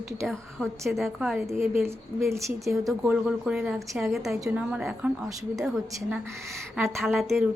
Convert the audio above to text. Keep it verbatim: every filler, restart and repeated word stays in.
রুটিটা হচ্ছে দেখো, আর এদিকে বেল বেলছি, যেহেতু গোল গোল করে রাখছি আগে, তাই জন্য আমার এখন অসুবিধা হচ্ছে না। আর থালাতে।